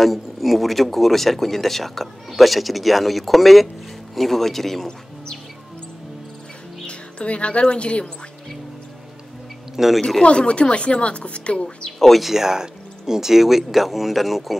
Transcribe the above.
Mu buryo bworoshye, ariko njye ndashaka bashakira igihano gikomeye niba ubagiriye impuhwe. Domini, ntabwo ari we ngiriye impuhwe. None ugiriye Ndi kubaza umutima wa kinyamaswa ufite wowe. Oya, njyewe gahunda ni uko.